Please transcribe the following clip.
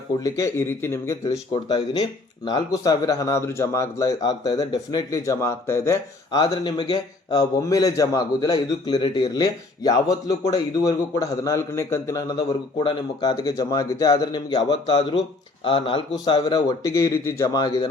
ಕೊಡ್ಲಿಕ್ಕೆ ಈ ರೀತಿ ನಿಮಗೆ ತಿಳಿಸ್ಕೊಡ್ತಾ ಇದ್ದೀನಿ. 4,000 ಹಣ ಆದ್ರೂ ಜಮಾ ಆಗ್ತಾ ಇದೆ, ಡೆಫಿನೆಟ್ಲಿ ಜಮಾ ಆಗ್ತಾ ಇದೆ. ಆದ್ರೆ ನಿಮಗೆ ಒಮ್ಮೆಲೆ ಜಮಾ ಆಗುದಿಲ್ಲ, ಇದು ಕ್ಲಿಯರಿಟಿ ಇರಲಿ. ಯಾವತ್ತಲೂ ಕೂಡ ಇದುವರೆಗೂ ಕೂಡ 14ನೇ ಕಂತಿನ ಹಣದವರೆಗೂ ಕೂಡ ನಿಮ್ಮ ಖಾತೆಗೆ ಜಮಾ ಆಗಿದೆ. ಆದ್ರೆ ನಿಮ್ಗೆ ಯಾವತ್ತಾದ್ರೂ ಆ 4,000 ಒಟ್ಟಿಗೆ ಈ ರೀತಿ ಜಮಾ ಆಗಿದೆ.